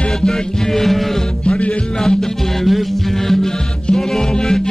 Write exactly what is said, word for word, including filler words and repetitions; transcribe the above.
Que te quiero, Mariela te puede decir, solo me